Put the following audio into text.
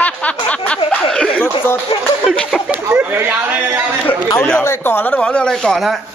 สดสด ยาวๆเลยยาวๆเลย เอาเรื่องอะไรก่อนแล้วจะบอกเรื่องอะไรก่อนฮะ